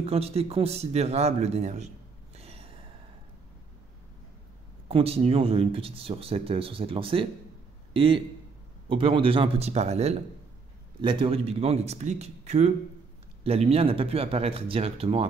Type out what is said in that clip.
Quantité considérable d'énergie. Continuons une petite sur cette lancée et opérons déjà un petit parallèle. La théorie du Big Bang explique que la lumière n'a pas pu apparaître directement.